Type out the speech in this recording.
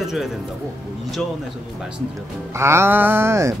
해줘야 된다고 뭐 이전에서도 말씀드렸던 거죠. 아.